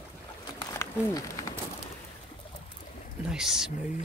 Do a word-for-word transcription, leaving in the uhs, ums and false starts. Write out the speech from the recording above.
Ooh, nice smooth.